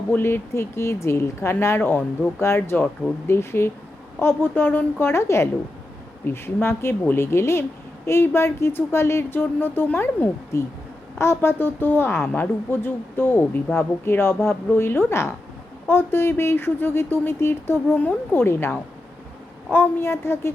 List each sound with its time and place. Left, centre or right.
0.1 s speech: left
10.5 s speech: left
19.7 s speech: left